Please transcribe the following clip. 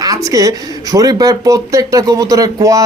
আজকে শরীফ ভাইয়ের প্রত্যেকটা কবুতরের।